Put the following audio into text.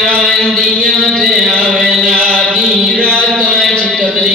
آون دیاں تے آون آ، ݙینہہ راتاں اچ تبلیغ